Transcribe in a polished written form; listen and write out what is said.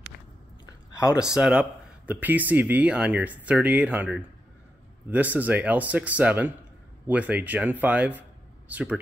How to set up the PCV on your 3800. This is a L67 with a Gen 5 Super.